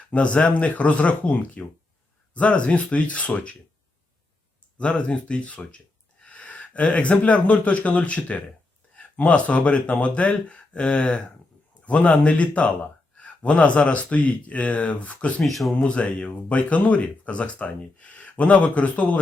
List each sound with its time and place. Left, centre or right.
0.1 s speech: left
4.8 s speech: left
15.4 s speech: centre
15.8 s speech: left